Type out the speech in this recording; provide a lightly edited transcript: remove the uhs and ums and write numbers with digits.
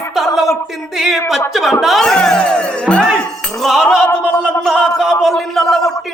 తల్ల పుట్టింది పచ్చి బండారు. రారాజు మల్లన్న కాబోలు.